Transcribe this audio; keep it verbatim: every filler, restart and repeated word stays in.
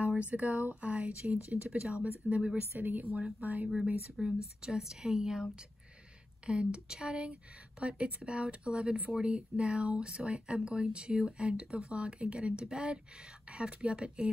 Hours ago, I changed into pajamas and then we were sitting in one of my roommate's rooms just hanging out and chatting, but it's about eleven forty now, so I am going to end the vlog and get into bed. I have to be up at eight.